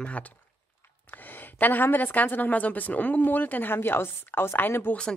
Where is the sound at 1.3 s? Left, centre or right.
Left.